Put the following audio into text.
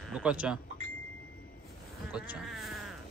ロカちゃん。ロカちゃん。